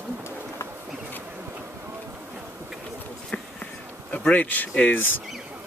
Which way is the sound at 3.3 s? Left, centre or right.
Left.